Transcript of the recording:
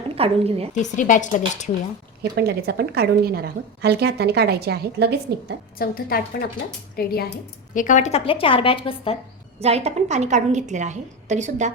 आपण काढून घेऊया. तिसरी बॅच लगेच ठेवूया. हे पण लगेच आपण काढून घेणार आहोत. हलक्या हाताने काढायचे आहे, लगेच निघतात. चौथं ताट पण आपलं रेडी आहे. एका वाटीत आपल्या 4 बॅच बसतात. जाळीत आपण पाणी काढून घेतलेलं आहे, तरीसुद्धा.